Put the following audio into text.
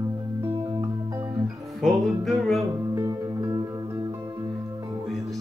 I followed the road with the